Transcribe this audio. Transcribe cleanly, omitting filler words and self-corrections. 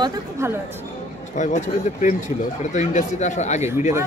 খুব ভালো আছে। 6 বছরের যে প্রেম ছিল সেটা তো ইন্ডাস্ট্রিতে আসার আগে মিডিয়াতে।